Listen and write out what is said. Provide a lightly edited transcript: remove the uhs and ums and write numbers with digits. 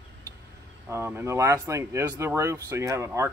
And the last thing is the roof. So you have an